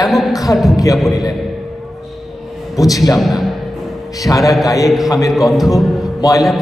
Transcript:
মুখা ঢুকিয়া পড়িলেন। বুঝিলাম না, সারা গায়ে ঘামের গন্ধ, ময়লা।